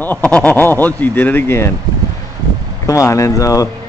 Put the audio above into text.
Oh, she did it again. Come on, Enzo.